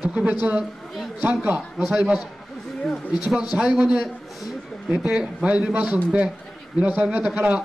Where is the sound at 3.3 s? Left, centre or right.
Centre.